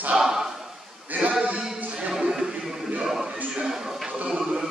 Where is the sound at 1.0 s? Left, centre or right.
Right.